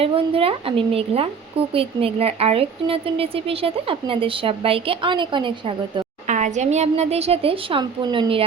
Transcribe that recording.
বন্ধুরা, আমি মেঘলা, cook with মেঘলার আরও একটি নতুন রেসিপির সাথে আপনাদের সবাইকে অনেক অনেক স্বাগত। আজ আমি আপনাদের সাথে সম্পূর্ণ।